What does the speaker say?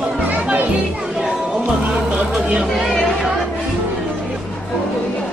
엄마 뒤에 있다, 엄마 뒤에.